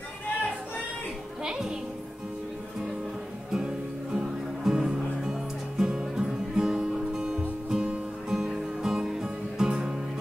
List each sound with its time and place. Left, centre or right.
1.4 s music: centre
3.5 s music: centre